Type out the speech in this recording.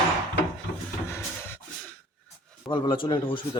সকালবেলা চলে একটা হসপিটাল।